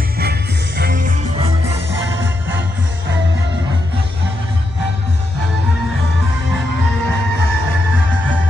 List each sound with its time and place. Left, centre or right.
0.2 s music: right
1.9 s music: right